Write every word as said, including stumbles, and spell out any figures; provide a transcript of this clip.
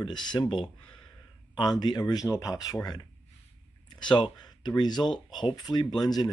The symbol on the original Pop's forehead. So the result hopefully blends in.